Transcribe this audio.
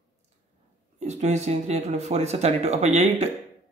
2 3 24 is 32. அப்போ 8.